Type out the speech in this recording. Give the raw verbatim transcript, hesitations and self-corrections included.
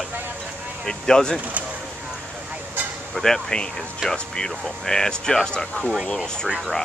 It doesn't, but that paint is just beautiful. And it's just a cool little street rod.